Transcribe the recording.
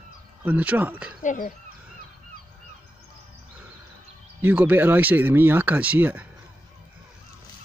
On the truck? Yeah. You've got better eyesight than me, I can't see it.